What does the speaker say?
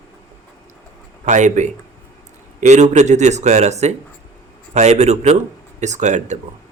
5a, এর উপরে যেহেতু স্কোয়ার আছে, ফাইভের উপরেও স্কোয়ার দেব।